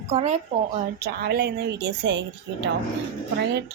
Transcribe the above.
കുറേ ട്രാവൽ ചെയ്യുന്ന വീഡിയോസ് ആയിരിക്കും കേട്ടോ. കുറേ.